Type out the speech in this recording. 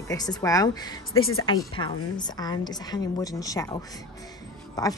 This as well. So this is £8 and it's a hanging wooden shelf. But I've